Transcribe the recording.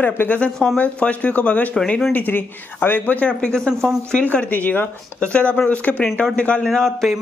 Application form है first week of August 2023। अब एक बार application form fill कर दीजिएगा, उसके बाद आप उसके प्रिंट आउट निकाल लेना और।